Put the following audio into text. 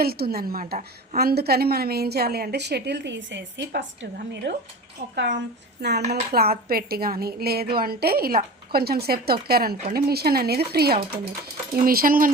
వెళ్తుందనమాట. అందుకని మనం ఏం చేయాలి అంటే షటిల్ తీసేసి ఫస్ట్గా మీరు ఒక నార్మల్ క్లాత్ పెట్టి కానీ, లేదు అంటే ఇలా కొంచెం సేపు తొక్కారనుకోండి, మిషన్ అనేది ఫ్రీ అవుతుంది. ఈ మిషన్.